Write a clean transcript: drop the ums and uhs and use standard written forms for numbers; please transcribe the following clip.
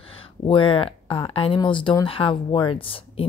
where animals don't have words.